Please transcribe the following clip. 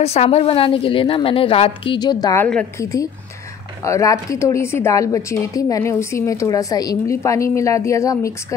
सांभर बनाने के लिए ना मैंने रात की जो दाल रखी थी, रात की थोड़ी सी दाल बची हुई थी, मैंने उसी में थोड़ा सा इमली पानी मिला दिया था, मिक्स कर।